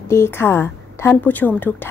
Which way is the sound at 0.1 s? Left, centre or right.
Centre.